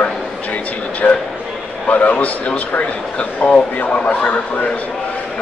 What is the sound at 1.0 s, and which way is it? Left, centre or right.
Speech, centre.